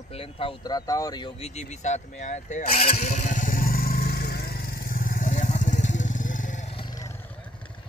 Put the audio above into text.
Plane था उतरा था और योगी जी भी साथ में आए थे हमारे गोरखनाथ के मुख्यमंत्री जो हैं। और यहाँ पे देखिए।